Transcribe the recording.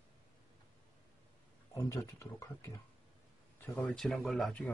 얹어주도록 할게요. 제가 왜 진한 걸 나중에